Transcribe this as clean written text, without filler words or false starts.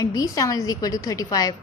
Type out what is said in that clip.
And B7 is equal to 35.